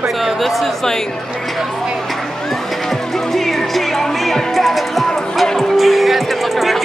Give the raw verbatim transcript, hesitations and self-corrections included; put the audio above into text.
So this is like You guys can look around.